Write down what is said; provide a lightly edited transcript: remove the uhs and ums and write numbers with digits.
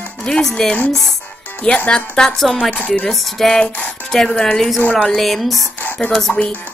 Lose limbs. Yep, that's on my to-do list today. Today we're going to lose all our limbs because we